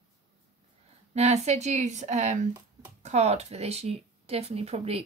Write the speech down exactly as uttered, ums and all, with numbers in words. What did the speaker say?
Now I said use um, card for this. You definitely probably